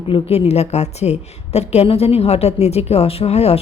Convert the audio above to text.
লুকিয়ে নীলা কাছে। তার কেন জানি হঠাৎ নিজেকে অসহায়।